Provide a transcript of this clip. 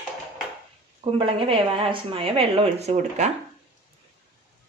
കുമ്പളങ്ങ വേവാൻ ആവശ്യമായ വെള്ളം ഒഴിച്ച് കൊടുക്കാം.